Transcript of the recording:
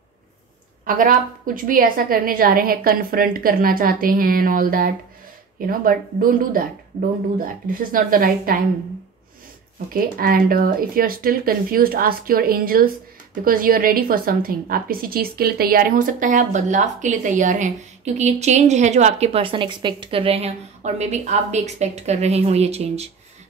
अगर आप कुछ भी ऐसा करने जा रहे हैं, कन्फ्रंट करना चाहते हैं and all that, but don't do that, don't do that, this is not the right time. Okay, and if you are still confused, ask your angels, because you are ready for something. आप किसी चीज़ के लिए तैयार हैं, हो सकता है आप बदलाव के लिए तैयार हैं, क्योंकि ये चेंज है जो आपके पर्सन एक्सपेक्ट कर रहे हैं और मे बी आप भी एक्सपेक्ट कर रहे हो ये चेंज।